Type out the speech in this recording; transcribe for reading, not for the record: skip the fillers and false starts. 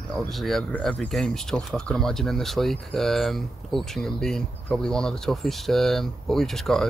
Obviously, every game is tough, I can imagine, in this league. Altrincham being probably one of the toughest, but we've just got to